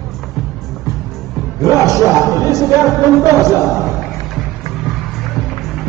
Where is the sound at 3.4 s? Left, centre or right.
Right.